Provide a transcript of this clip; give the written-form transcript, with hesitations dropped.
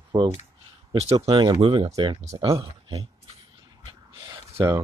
Well, we're still planning on moving up there. And I was like, oh, okay. So.